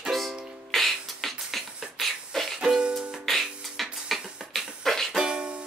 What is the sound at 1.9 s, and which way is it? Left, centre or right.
Beatboxing, centre.